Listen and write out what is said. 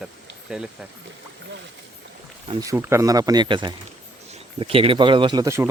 शैलेश साहेब आणि शूट करणारा पण एकच आहे. जर खेकडे पकडत बसलो तर शूट.